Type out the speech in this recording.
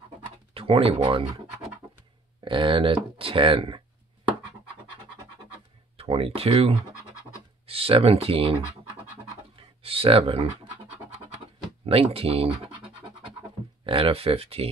21, and a 10. 22, 17, 7, 19, and a 15.